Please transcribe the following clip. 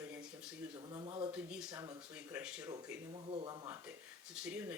Радянським Союзом. Воно мало тоді саме свої кращі роки і не могло ламати. Це все рівно.